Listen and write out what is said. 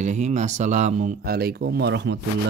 রহিম। আসসালামু আলাইকুম ওয়া রাহমাতুল্লাহ।